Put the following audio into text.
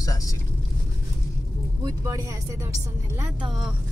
ଆସିଲୁ। ବହୁତ ବଢ଼ିଆ ସେ ଦର୍ଶନ ହେଲା ତ।